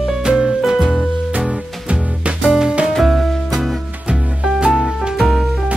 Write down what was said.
(no speech)